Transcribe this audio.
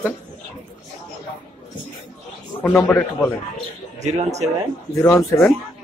Phone নাম্বারটা একটু বলেন। 017 017।